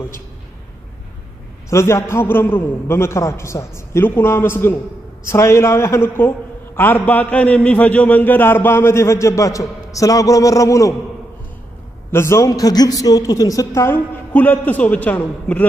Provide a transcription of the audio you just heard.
ስለዚህ አታጉረምርሙ በመከራችሁ ሰዓት፣ ይልቁኑ አመስግኑ። እስራኤላውያን እኮ 40 ቀን የሚፈጀው መንገድ 40 ዓመት የፈጀባቸው ስላጉረመረሙ ነው። ለዛውም ከግብፅ የወጡትን ስታዩ ሁለት ሰው ብቻ ነው ምድረ